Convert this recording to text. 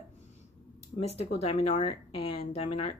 Mystical Diamond Art and Diamond Art.